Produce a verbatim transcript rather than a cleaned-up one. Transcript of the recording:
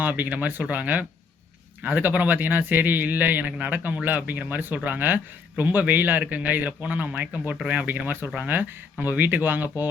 அப்படிங்கிற மாதிரி சொல்கிறாங்க. அதுக்கப்புறம் பார்த்தீங்கன்னா, சரி இல்லை எனக்கு நடக்க முடியல அப்படிங்கிற மாதிரி சொல்கிறாங்க. ரொம்ப வெயிலாக இருக்குங்க, இதில் போனால் நான் மயக்கம் போட்டுருவேன் அப்படிங்கிற மாதிரி சொல்கிறாங்க. நம்ம வீட்டுக்கு வாங்க போ.